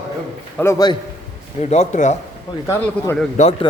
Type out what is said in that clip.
Hello ಬಾಯ್, ನೀವು ಡಾಕ್ಟ್ರಾ? ಹೋಗಿ ಕಾರಲ್ಲಿ ಕೂತ್ಕೊಳ್ಳಿ, ಹೋಗಿ. ಡಾಕ್ಟ್ರಾ?